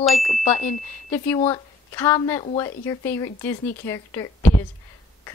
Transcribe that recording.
Like button. If you want, comment what your favorite Disney character is.